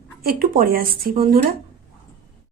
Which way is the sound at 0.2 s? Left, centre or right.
Right.